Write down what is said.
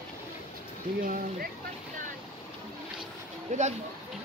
Sige, ma'am. Breakfast, lunch. Good.